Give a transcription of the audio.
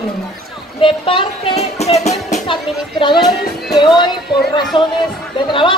De parte de nuestros administradores que hoy, por razones de trabajo,